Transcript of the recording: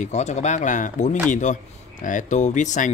Chỉ có cho các bác là 40.000 thôi. Đấy, tô vít xanh.